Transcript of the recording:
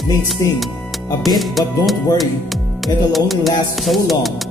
May sting a bit, but don't worry, it'll only last so long.